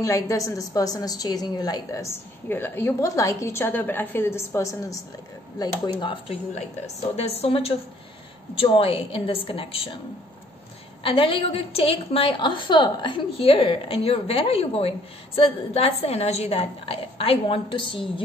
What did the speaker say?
Like this, and this person is chasing you like this. You both like each other, but I feel that this person is like going after you like this. So there's so much of joy in this connection. And they're like, okay, take my offer. I'm here. And you're, where are you going? So that's the energy that I want to see.